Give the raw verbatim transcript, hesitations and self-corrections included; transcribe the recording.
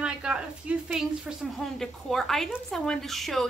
I got a few things for some home decor items I wanted to show